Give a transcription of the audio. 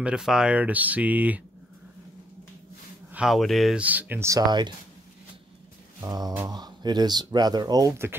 Humidifier to see how it is inside. It is rather old. The